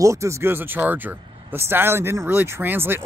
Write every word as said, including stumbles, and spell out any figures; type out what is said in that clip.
Looked as good as a Charger. The styling didn't really translate.